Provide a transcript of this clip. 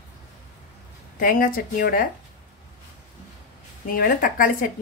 தேங்காய் சட்னியோட நீங்கள் வேணால் தக்காளி சட்னி.